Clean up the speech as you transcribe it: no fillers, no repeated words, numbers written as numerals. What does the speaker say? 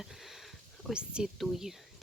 Ось ці туї.